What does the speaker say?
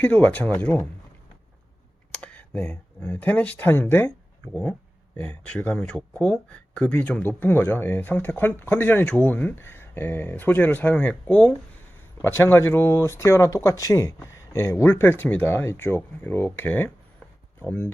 표피도 마찬가지로 네, 테네시탄인데 요거 예, 질감이 좋고 급이 좀 높은 거죠. 예, 상태 컨디션이 좋은 소재를 사용했고, 마찬가지로 스티어랑 똑같이 울 펠트입니다. 이쪽 이렇게.